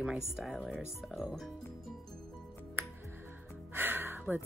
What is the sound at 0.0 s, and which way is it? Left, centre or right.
Speech, centre.